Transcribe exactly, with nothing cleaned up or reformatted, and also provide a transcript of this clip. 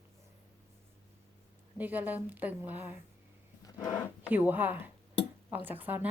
นี่ก็เริ่มตึงแล้วค่ะ หิวค่ะ ออกจากซาวน่า